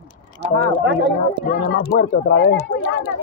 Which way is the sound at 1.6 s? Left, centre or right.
Left.